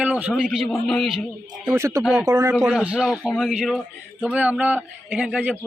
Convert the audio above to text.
গেল, সবই কিছু বন্ধ হয়ে গেছিলো। এবছর তো করোনার পর। আসা যাওয়া কম হয়ে গেছিলো। তবে আমরা এখানকার যে।